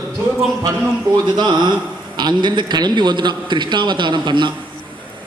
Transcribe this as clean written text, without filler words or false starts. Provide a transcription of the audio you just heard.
தூபம் பண்ணும்போது தான் அங்கேருந்து கிளம்பி வந்துட்டான். கிருஷ்ணாவதாரம் பண்ணான்.